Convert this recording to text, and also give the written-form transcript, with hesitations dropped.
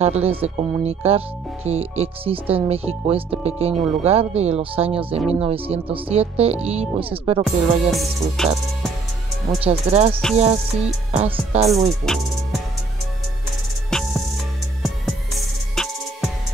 Dejarles de comunicar que existe en México este pequeño lugar de los años de 1907 y pues espero que lo hayan disfrutado. Muchas gracias y hasta luego.